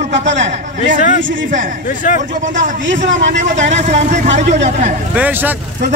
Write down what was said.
कत्ल है। ये हदीस शरीफ है और जो बंदा हदीस ना माने, वो दायरा इस्लाम से खारिज हो जाता है। बेशक।